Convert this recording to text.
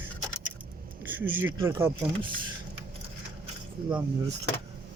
Şu jikle kablomuz. Kullanmıyoruz tabii.